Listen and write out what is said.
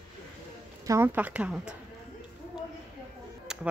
40 par 40.